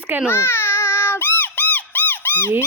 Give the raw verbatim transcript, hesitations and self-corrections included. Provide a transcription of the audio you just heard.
কেন? এ।